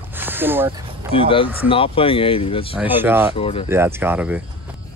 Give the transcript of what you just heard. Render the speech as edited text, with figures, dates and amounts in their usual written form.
Didn't work. Dude, that's not playing 80. That's nice shot. Shorter. Yeah, it's gotta be.